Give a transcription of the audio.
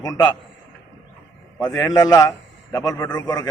కుంటా 10 ఏళ్లల్లా double bedroom కొరకు.